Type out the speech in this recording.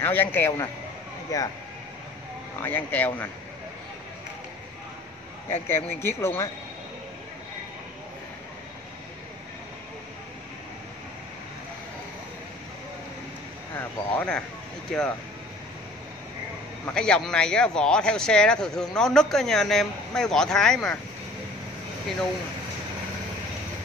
Áo dán keo nè, thấy chưa? Đó, dán keo nè, dán keo nguyên chiếc luôn á. Vỏ nè, thấy chưa? Mà cái dòng này á, vỏ theo xe đó thường thường nó nứt á nha anh em, mấy vỏ Thái mà Hino.